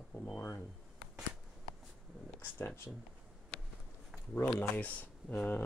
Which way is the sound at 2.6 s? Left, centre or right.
Left.